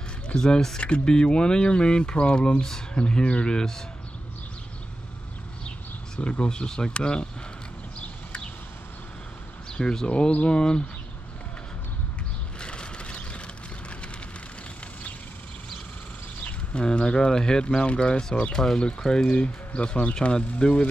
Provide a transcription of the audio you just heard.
Because that could be one of your main problems, and here it is. So it goes just like that. Here's the old one. And I got a head mount, guys, so I probably look crazy. That's what I'm trying to do with